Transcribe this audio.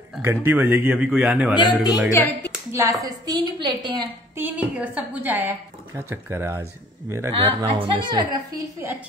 घंटी बजेगी अभी, कोई आने वाला है मेरे को लग रहा है। ग्लासेस, तीन ही प्लेटें हैं, तीन ही सब कुछ आया है। क्या चक्कर है आज मेरा घर ना होने से? अच्छा नहीं लग रहा, फील।